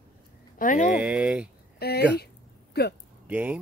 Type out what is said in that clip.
I know. A. A. G. Game.